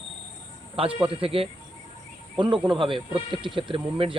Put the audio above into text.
রাজপথে থেকে অন্য কোনোভাবে প্রত্যেকটি ক্ষেত্রে মুভমেন্ট।